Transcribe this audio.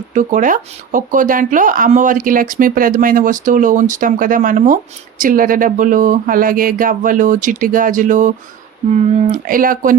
చుట్టూ కూడా ఒక్కో దాంట్లో అమ్మవారికి లక్ష్మీప్రదమైన వస్తువులు ఉంచుతాం కదా మనము. చిల్లర డబ్బులు, అలాగే గవ్వలు, చిట్టి గాజులు, ఇలా కొన్ని.